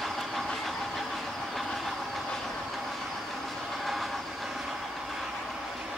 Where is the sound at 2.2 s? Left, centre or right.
Centre.